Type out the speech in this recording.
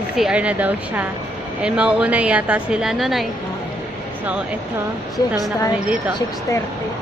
CR na daw siya. And mauuna yata sila, no, Nay? So, ito. Tama na kami dito. 6:30.